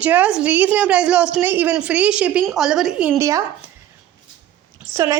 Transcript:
Just reasonable ప్రైస్లో వస్తున్నాయి. Even free shipping all over India. So.